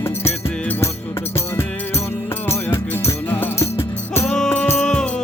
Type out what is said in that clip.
বুকেতে বসত করে অন্য একজনা। ও।